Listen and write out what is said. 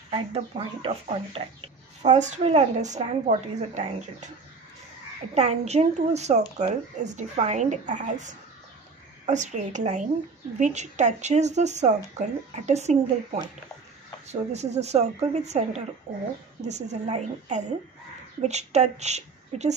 at the point of contact. First, we'll understand what is a tangent. A tangent to a circle is defined as a straight line which touches the circle at a single point. So this is a circle with center O. This is a line L which is